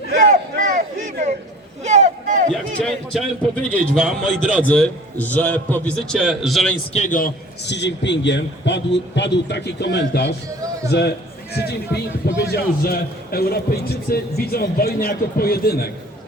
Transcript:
Jedne Chiny! Jedne Ja chciałem powiedzieć wam, moi drodzy, że po wizycie Żeleńskiego z Xi Jinpingiem padł taki komentarz, że Xi Jinping powiedział, że Europejczycy widzą wojnę jako pojedynek.